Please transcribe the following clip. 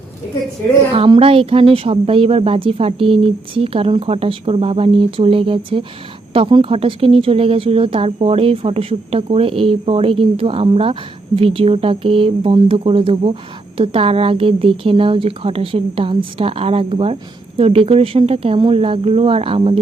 আমরা এখানে সবাই এবার বাজি ফাটিয়ে নিচ্ছি, কারণ খটাসকর বাবা নিয়ে চলে গেছে। তখন খটাসকে নিয়ে চলে গেছিলো, তারপরে ফটোশ্যুটটা করে এরপরে কিন্তু আমরা ভিডিওটাকে বন্ধ করে দেবো। তো তার আগে দেখে নাও যে খটাসের ডান্সটা আর একবার। তো ডেকোরেশনটা কেমন লাগলো আর আমাদের।